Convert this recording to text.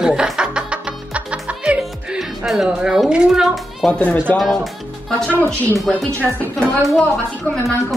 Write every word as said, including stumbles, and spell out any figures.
Allora, uno. Quante ne mettiamo? Facciamo cinque, qui c'era scritto nove uova, siccome manca un